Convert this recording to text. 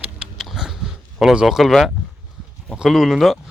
Hala zakıl ve akıllı olun da.